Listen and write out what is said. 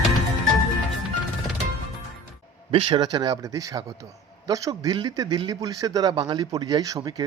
বিশ্ব রচনায় আপনাদের স্বাগত। দর্শক, দিল্লিতে দিল্লি পুলিশের দ্বারা বাঙালি পরিযায়ী শ্রমিকের